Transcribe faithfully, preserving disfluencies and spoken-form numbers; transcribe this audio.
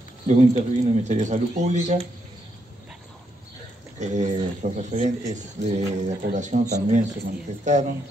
Luego intervino el Ministerio de Salud Pública, eh, los referentes de la población también se manifestaron.